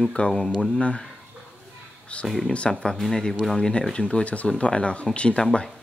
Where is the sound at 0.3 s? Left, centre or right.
Centre.